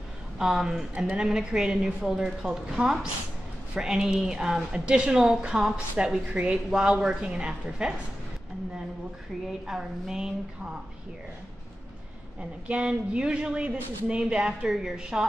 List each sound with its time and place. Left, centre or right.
0.4 s a woman's voice: centre
0.9 s a woman's voice: right
1.2 s speech: centre
2.0 s a woman's voice: centre
6.2 s a woman's voice: right
9.7 s speech: centre
12.4 s speech: centre
14.7 s a woman's voice: centre